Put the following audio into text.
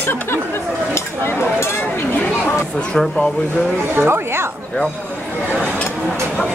The shrimp always is good? Oh, yeah. Yeah.